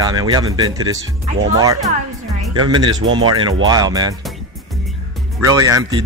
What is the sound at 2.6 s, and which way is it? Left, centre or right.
Speech, centre.